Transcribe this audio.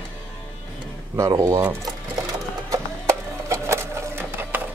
Not a whole lot.